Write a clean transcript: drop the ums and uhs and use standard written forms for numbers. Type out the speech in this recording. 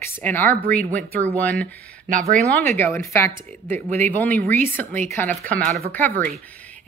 And our breed went through one not very long ago. In fact, they've only recently kind of come out of recovery.